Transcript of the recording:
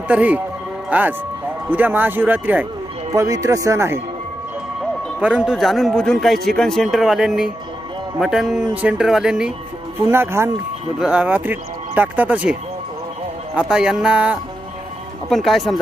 तरी आज उद्या महाशिवरात्री आहे, पवित्र सण आहे, परंतु जाणून बुजून काही चिकन सेंटरवाल्यांनी, मटन सेंटरवाल्यांनी पुन्हा घाण रात्री टाकतातच हे. आता यांना आपण काय समजा.